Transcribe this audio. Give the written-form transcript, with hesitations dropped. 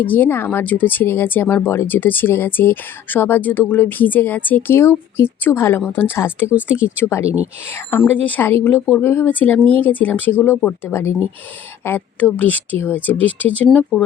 গিয়ে না আমার জুতো ছিঁড়ে গেছে, আমার বরের জুতো ছিঁড়ে গেছে, সবার জুতোগুলো ভিজে গেছে, কেউ কিচ্ছু ভালো মতন সাজতে খুঁজতে কিচ্ছু পারিনি। আমরা যে শাড়িগুলো পরবে ভেবেছিলাম, নিয়ে গেছিলাম, সেগুলোও পরতে পারিনি। এত বৃষ্টি হয়েছে, বৃষ্টির জন্য পুরো।